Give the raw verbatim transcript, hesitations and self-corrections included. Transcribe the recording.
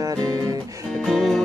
တယ်အခု။